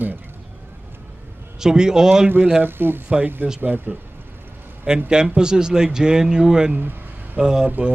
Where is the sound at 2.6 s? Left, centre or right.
Right.